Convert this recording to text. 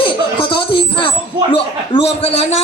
ขอโทษทีค่ะ รวมกันแล้วนะ